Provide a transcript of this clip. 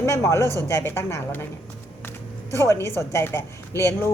แม่หมอเลิกสนใจไปตั้งนานแล้วนะเนี่ย ทุกวันนี้สนใจแต่เลี้ยงลูก